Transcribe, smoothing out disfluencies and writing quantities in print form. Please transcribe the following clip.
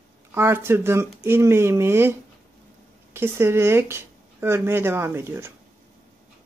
Artırdım ilmeğimi keserek örmeye devam ediyorum.